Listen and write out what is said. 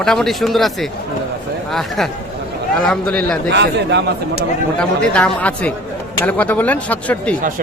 মোটামুটি সুন্দর আছে, আলহামদুলিল্লাহ। দেখছেন দাম আছে মোটামুটি, মোটামুটি দাম আছে। তাহলে কত বললেন? 67।